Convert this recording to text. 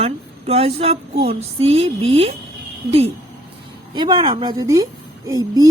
Twice of কোণ CBD। এবার আমরা যদি এই বি